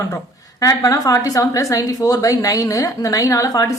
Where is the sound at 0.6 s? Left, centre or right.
Left.